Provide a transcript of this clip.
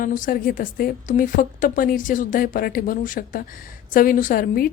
घेत असते. तुम्ही फक्त पनीरचे सुद्धा हे पराठे बनवू शकता. चवीनुसार मीठ.